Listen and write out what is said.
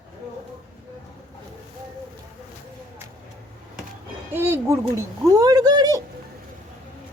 এই গুড়গুড়ি গুড়গুড়ি।